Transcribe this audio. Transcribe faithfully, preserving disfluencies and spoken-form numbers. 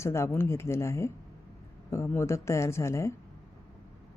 असं दाबून घेतलेलं आहे. बघा, मोदक तयार झाला आहे.